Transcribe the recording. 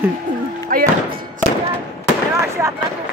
A je nemáš já.